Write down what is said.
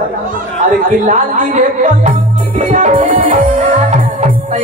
अरे कि लाली रे।